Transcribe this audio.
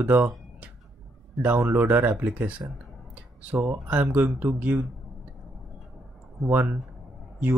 The downloader application. So I am going to give one